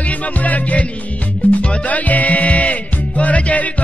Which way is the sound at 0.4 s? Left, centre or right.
Left.